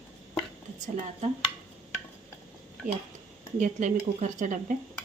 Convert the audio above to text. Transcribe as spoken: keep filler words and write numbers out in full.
तर चला, आता यात घेतलं मी कुकरच्या डब्यात.